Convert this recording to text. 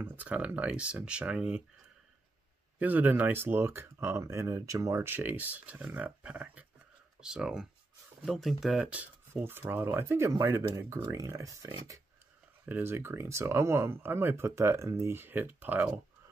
It's kind of nice and shiny. Gives it a nice look, and a Ja'Marr Chase to end that pack. So I don't think that Full Throttle, I think it might have been a green. I think it is a green. So I might put that in the hit pile.